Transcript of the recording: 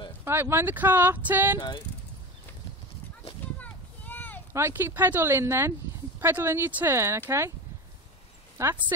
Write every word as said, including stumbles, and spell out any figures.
Right, mind the car, turn. Okay. Right, keep pedalling then. Pedal and you turn, okay? That's it.